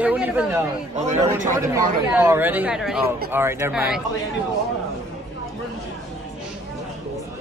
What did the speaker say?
They won't even know. Oh, they already tried the bottom. Already? Tried already. Oh, all right, never mind.